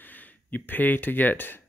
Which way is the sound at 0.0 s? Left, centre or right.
Left.